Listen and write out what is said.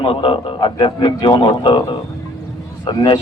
होतं, आध्यात्मिक जीवन होतं, संन्यासी.